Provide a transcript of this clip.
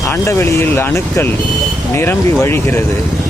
அண்டவெளியில் அணுக்கள் நிரம்பி வழிகிறது.